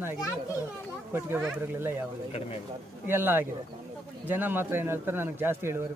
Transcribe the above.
ಆಗಿದೆ. ಕೊಟ್ಟಿಗೆ ಗೊಬ್ಬರಗಳೆಲ್ಲ ಯಾವುದು ಕಡಿಮೆ ಎಲ್ಲ ಆಗಿದೆ. ಜನ ಮಾತ್ರ ಏನು ಹೇಳ್ತಾರೆ, ನನಗೆ ಜಾಸ್ತಿ ಇಳುವರಿ.